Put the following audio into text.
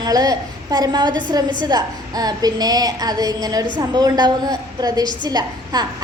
ഞങ്ങൾ പരമാവധി ശ്രമിച്ചതാ. പിന്നെ അത് ഇങ്ങനെ ഒരു സംഭവം ഉണ്ടാവുമെന്ന് പ്രതീക്ഷിച്ചില്ല. ആ.